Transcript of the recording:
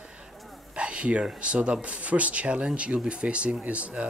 here. So the first challenge you'll be facing is